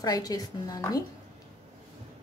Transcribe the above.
Fry చేసిన దాన్ని.